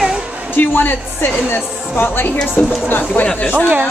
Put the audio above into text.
Do you want to sit in this spotlight here so she's not quite in the shadow? Oh, yeah.